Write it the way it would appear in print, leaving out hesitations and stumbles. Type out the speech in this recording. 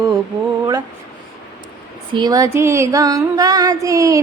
ભોળા શિવજી ગંગાજી.